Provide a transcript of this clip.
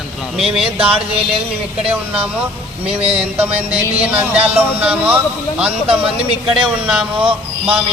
మేమేం దాడి చేయలేదు, మేము ఇక్కడే ఉన్నాము. మేము ఎంతమంది అయితే నంద్యాలలో ఉన్నామో అంతమంది మేము ఇక్కడే ఉన్నాము. మా.